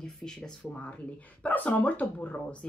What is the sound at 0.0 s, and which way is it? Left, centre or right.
Speech, centre.